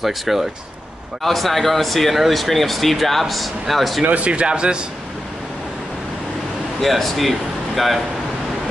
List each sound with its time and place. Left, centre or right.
0.0 s speech: centre
4.0 s a man's voice: right
6.8 s speech: centre